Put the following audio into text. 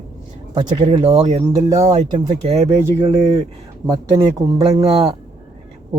പച്ചക്കറികൾ ലോകം എന്തെല്ലാം ഐറ്റംസ്, കാബേജുകൾ, മത്തന്, കുമ്പളങ്ങ.